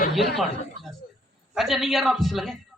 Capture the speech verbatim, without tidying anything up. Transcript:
எருமாடு. ராஜா, நீங்க யாரா சொல்லுங்க.